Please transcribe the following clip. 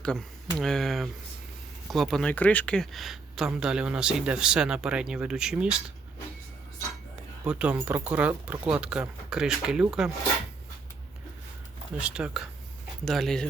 Клапаної кришки. Там далі у нас йде все на передній ведучий міст. Потім прокладка кришки люка. Ось так. Далі.